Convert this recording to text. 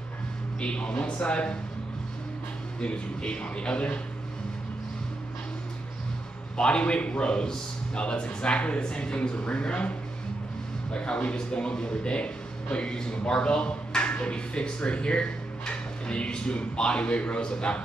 8 on one side, you're gonna do 8 on the other. Body weight rows. Now that's exactly the same thing as a ring row, like how we just demoed the other day, but you're using a barbell. It'll be fixed right here, and then you're just doing body weight rows at that